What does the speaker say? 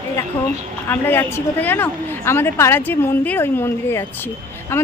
এই দেখো আমরা যাচ্ছি কোথায় জানো? আমাদের পাড়ার যে মন্দির, ওই মন্দিরে যাচ্ছি।